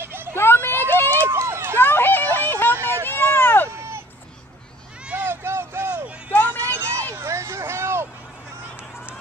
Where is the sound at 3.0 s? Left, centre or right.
Left.